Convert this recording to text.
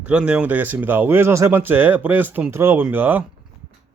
그런 내용 되겠습니다. 위에서 세 번째 brainstorm 들어가 봅니다.